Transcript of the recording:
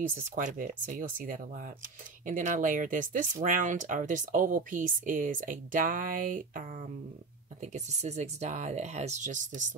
Use this quite a bit, so you'll see that a lot. And then I layered this. This round or this oval piece is a die. I think it's a Sizzix die that has just this